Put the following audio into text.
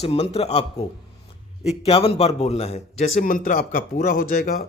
मंत्र आपको 51 बार बोलना है। जैसे मंत्र आपका पूरा हो जाएगा।